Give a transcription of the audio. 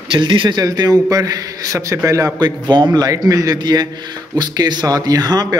जल्दी से चलते हैं ऊपर। सबसे पहले आपको एक वार्म लाइट मिल जाती है, उसके साथ यहाँ पे।